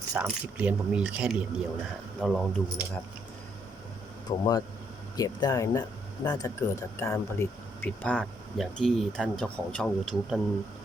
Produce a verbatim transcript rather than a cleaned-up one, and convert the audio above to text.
สามสิบ เหรียญผมมีแค่เหรียญเดียวนะฮะ เราลองดูนะครับ ผมว่าเก็บได้นะน่าจะเกิดจากการผลิตผิดพลาดอย่างที่ท่านเจ้าของช่อง YouTube ท่าน